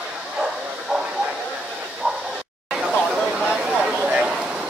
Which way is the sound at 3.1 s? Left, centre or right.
Centre.